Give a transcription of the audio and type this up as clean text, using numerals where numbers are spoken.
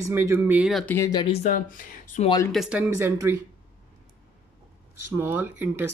में जो मेन आती है that is the small intestine mesentery, small intestine।